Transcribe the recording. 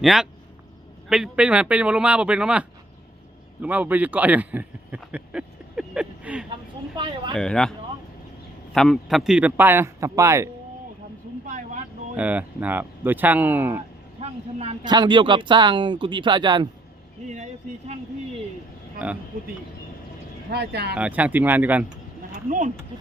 ยักษ์เป็นบ่ลงมาบ่เป็นลงมา ลงมาบ่เป็นจะเกาะอย่าง ทำซุ้มป้ายวัด เออนะ ทำที่เป็นป้ายนะทำป้าย โอ้ทำซุ้มป้ายวัดโดย เออนะครับโดยช่าง ช่างชำนาญการ ช่างเดียวกับสร้างกุฏิพระอาจารย์ นี่นะ FC ช่างที่ทำกุฏิพระอาจารย์ ช่างทีมงานเดียวกัน นะครับนู่น